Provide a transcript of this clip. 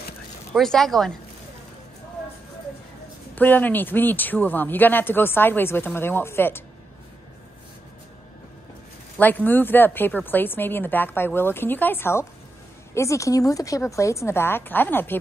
Where's Dad going? Put it underneath. We need two of them. You're going to have to go sideways with them or they won't fit. Like move the paper plates maybe in the back by Willow. Can you guys help? Izzy, can you move the paper plates in the back? I haven't had paper.